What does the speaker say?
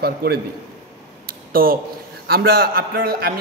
করে দিই। তো আমরা আপনারা আমি।